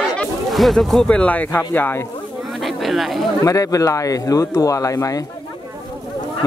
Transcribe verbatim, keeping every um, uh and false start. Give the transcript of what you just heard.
เมื่อสักครู่เป็นไรครับยาย ไม่ได้เป็นไร ไม่ได้เป็นไรรู้ตัวอะไรไหม?